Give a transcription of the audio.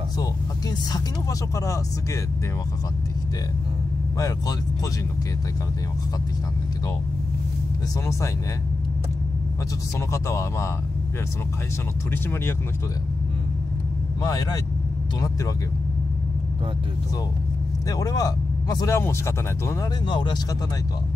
そう、派遣先の場所からすげえ電話かかってきて、まあ、いわゆる個人の携帯から電話かかってきたんだけど、でその際ね、まあ、ちょっとその方はまあいわゆるその会社の取締役の人で、まあ偉い怒鳴ってるわけよ。どうなってると。そうで、俺はまあそれはもう仕方ない、怒鳴れるのは俺は仕方ないとは。